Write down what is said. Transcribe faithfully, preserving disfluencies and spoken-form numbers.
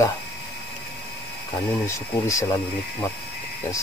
Kami mensyukuri selalu nikmat yang